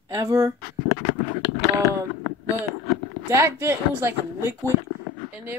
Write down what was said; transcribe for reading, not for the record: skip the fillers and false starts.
ever. But back then it was like a liquid, and it